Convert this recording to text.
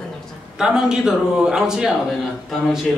तामाङ गीतहरू आउँछ कि आउँदैन? तामाङ?